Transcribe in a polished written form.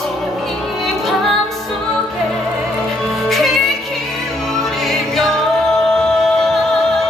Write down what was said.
이 밤속에 귀 기울이며.